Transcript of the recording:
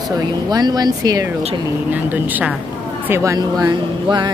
So, yung 110, actually, nandun siya. Kasi 111,